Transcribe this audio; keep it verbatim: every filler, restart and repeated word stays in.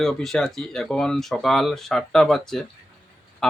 অফিসে আছি। এখন সকাল সাতটা বাজছে।